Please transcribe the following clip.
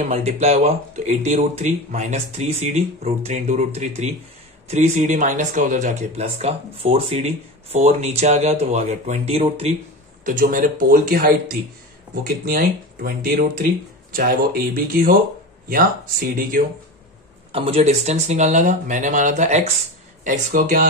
Multiply हुआ तो 80 √3 minus 3 CD, √3 into √3 3, 3 CD minus का उधर जाके प्लस का 4 CD, 4 नीचे आ गया तो वो आ गया 20 √3। तो जो मेरे पोल की हाइट थी वो कितनी आई 20 √3, चाहे वो AB की हो या CD की हो। अब मुझे डिस्टेंस निकालना था, मैंने माना था x, x को क्या